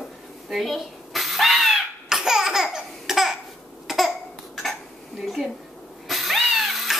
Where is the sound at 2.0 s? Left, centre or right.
Centre.